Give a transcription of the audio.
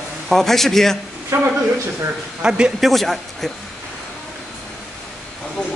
好，拍视频。上面都有起色。哎，别过去，哎哎。